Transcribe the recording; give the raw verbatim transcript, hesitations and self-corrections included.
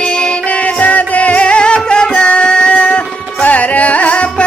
కదా పర.